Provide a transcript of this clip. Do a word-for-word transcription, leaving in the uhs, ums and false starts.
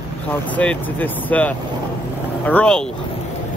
How to say it, this uh, roll.